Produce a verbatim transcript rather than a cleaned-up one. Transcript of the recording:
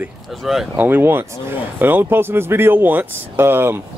That's right. Only once. Only once. I only posting this video once. Um,